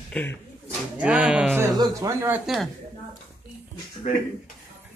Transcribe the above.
Yeah, I said, look, 20 right there. Baby.